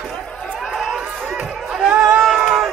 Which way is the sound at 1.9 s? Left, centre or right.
Centre.